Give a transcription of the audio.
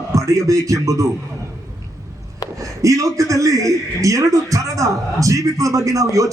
ಪಡೆಯಬೇಕೆಂಬುದು. ಈ ಲೋಕದಲ್ಲಿ ಎರಡು ತರದ ಜೀವಿತದ ಬಗ್ಗೆ ನಾವು ಯೋಚನೆ.